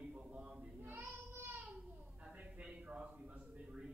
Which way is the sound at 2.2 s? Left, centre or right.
Centre.